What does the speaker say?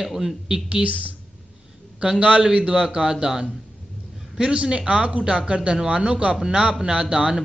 21। कंगाल विधवा का दान। फिर उसने आंख उठाकर धनवानों को अपना अपना दान।